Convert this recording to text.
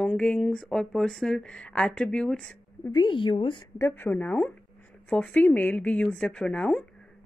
Belongings or personal attributes, we use the pronoun. For female, we use the pronoun.